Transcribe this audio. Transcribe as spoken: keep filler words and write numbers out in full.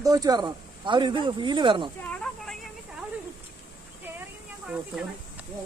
സന്തോഷിച്ച് വരണം, ആ ഒരു ഇത് ഫീല് വരണം. ഓ, സോറി.